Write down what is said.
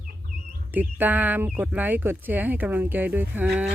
ติดตามกดไลค์กดแชร์ให้กำลังใจด้วยค่ะ